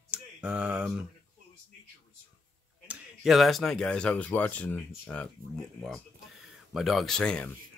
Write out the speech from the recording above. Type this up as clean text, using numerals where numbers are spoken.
Yeah, last night, guys, I was watching, well, my dog Sam.